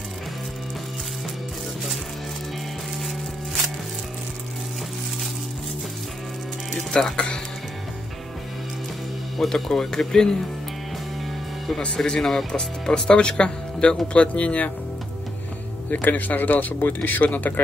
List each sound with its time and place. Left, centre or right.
6.9 s speech: centre
9.5 s speech: centre
12.2 s speech: centre
12.5 s speech: left
15.9 s speech: left